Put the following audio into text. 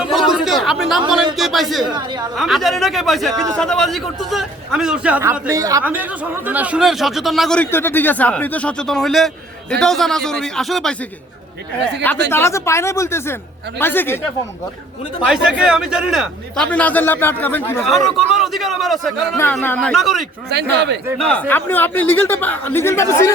আপনি নাম বলেন কে পাইছে? আমি জানি না কে পাইছে, কিন্তু সাদাবাজি করতেছে, আমি ধরছি হাতে হাতে। আপনি আমি একজন সচেতন না শুনেন, সচেতন নাগরিক তো এটা ঠিক আছে, আপনি তো সচেতন হইলে এটাও জানা জরুরি আসলে পাইছে কে। আপনি তারা যে পায় নাই বলতেছেন, পাইছে কে? পাইছে কে আমি জানি না। তো আপনি না জানলে আপনি আটকাবেন কিভাবে? আরো করবার অধিকার আমার আছে, কারণ না, না, নাই। নাগরিক। জানতে হবে। না। আপনি লিগেলটা ভাবে।